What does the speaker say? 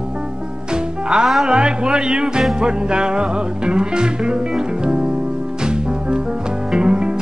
I like what you've been putting down.